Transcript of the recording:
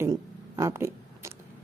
அப்படி.